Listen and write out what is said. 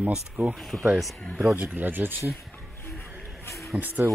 Mostku. Tutaj jest brodzik dla dzieci. Tam z tyłu.